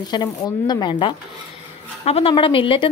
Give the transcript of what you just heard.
ടെൻഷനും ഒന്നും വേണ്ട. അപ്പം നമ്മുടെ മില്ലറ്റ്.